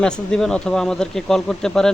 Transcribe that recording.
Message দিবেন অথবা আমাদেরকে কল করতে পারেন।